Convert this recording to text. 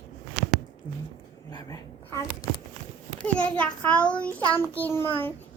อร่อยไหม พี่จะเขาชอบกินมัน